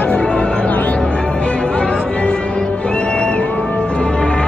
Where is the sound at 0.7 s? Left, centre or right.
Left.